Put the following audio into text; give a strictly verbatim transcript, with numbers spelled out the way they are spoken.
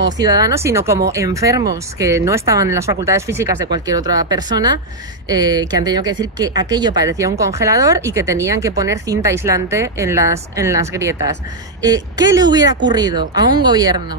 Ciudadanos, sino como enfermos que no estaban en las facultades físicas de cualquier otra persona, eh, que han tenido que decir que aquello parecía un congelador y que tenían que poner cinta aislante en las, en las grietas. Eh, ¿Qué le hubiera ocurrido a un gobierno?